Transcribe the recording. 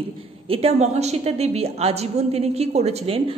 এটা মহাশ্বেতা দেবী আজীবন তিনি কি করেছিলেন?